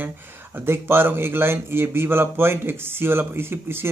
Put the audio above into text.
अब देख पा रहा हूँ एक लाइन ये बी वाला पॉइंट, एक सी वाला, इसी